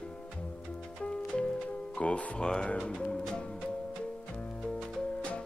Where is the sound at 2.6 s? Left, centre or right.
Left.